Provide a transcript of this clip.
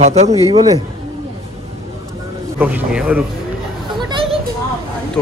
खाता है तो यही वाले फोटो खींचनी है। और तो।